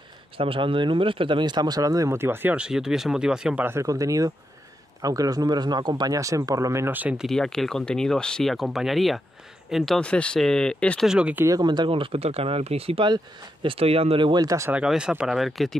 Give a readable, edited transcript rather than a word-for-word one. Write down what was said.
Estamos hablando de números, pero también estamos hablando de motivación. Si yo tuviese motivación para hacer contenido, aunque los números no acompañasen, por lo menos sentiría que el contenido sí acompañaría. Entonces, esto es lo que quería comentar con respecto al canal principal. Estoy dándole vueltas a la cabeza para ver qué tipo